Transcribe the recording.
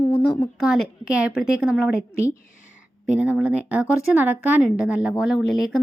3:45 ഒക്കെ ആയപ്പോഴത്തേക്ക് നമ്മളവിടെ എത്തി. പിന്നെ നമ്മൾ കുറച്ച് നടക്കാനുണ്ട്, നല്ലപോലെ ഉള്ളിലേക്ക്.